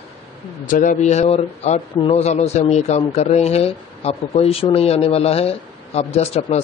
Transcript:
जगह भी है और 8-9 सालों से हम ये काम कर रहे हैं। आपको कोई इशू नहीं आने वाला है। आप जस्ट अपना।